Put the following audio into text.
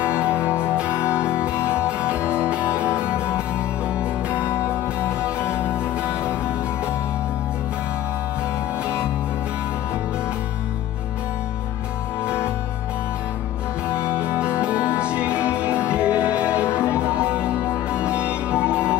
母亲别哭，你不。